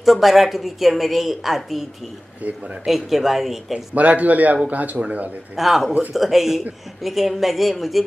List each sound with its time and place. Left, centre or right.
0.0 s a woman's voice: centre
2.4 s speech: right
2.8 s a woman's voice: centre
3.9 s speech: right
5.6 s a woman's voice: centre